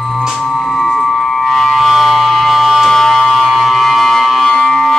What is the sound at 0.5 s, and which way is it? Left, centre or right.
Music, centre.